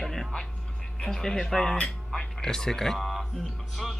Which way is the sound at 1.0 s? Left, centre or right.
Centre.